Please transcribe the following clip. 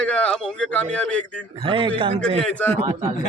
हम होंगे कामयाब एक दिन. एक दिन है काम कधी यायचा?